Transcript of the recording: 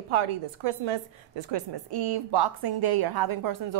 Party this Christmas Eve, Boxing Day, you're having persons.